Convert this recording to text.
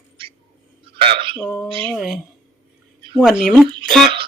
ครับ โอ้ย งวดนี้มันคัก